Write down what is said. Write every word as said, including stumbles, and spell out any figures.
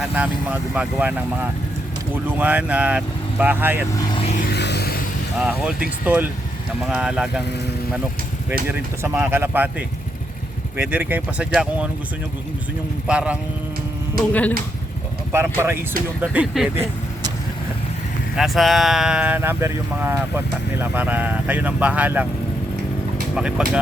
Naming mga gumagawa ng mga kulungan at bahay at tipi, ah, holding stall ng mga alagang manok. Pwede rin to sa mga kalapate. Pwede rin kayong pasadya kung anong gusto nyo. Kung gusto nyo parang Bungalow. Parang paraiso yung dating, pwede. Nasa number yung mga contact nila para kayo nang bahalang makipag.